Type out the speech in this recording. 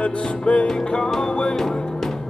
Let's make our way.